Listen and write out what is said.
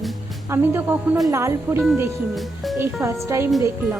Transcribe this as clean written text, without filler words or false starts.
আমি তো কখনো লাল ফড়িং দেখিনি, এই ফার্স্ট টাইম দেখলাম।